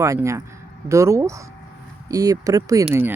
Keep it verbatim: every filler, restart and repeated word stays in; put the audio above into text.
Дорог і припинення.